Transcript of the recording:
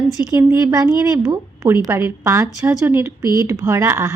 Chicken দিয়ে বানিয়ে নেব পরিবারের 5-6 জনের পেট ভরা আহার।